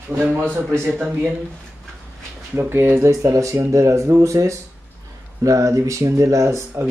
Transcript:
Podemos apreciar también lo que es la instalación de las luces, la división de las